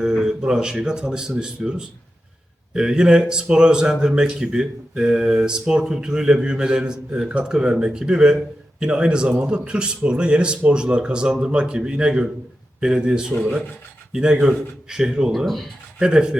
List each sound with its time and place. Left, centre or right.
0.0 s speech: centre
2.7 s speech: centre
16.0 s speech: centre